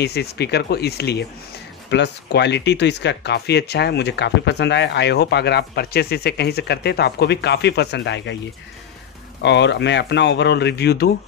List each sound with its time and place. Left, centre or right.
0.0 s speech: left
9.4 s speech: left